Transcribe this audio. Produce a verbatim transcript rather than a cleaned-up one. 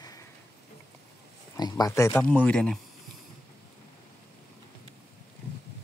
ba T tám mươi đây nè.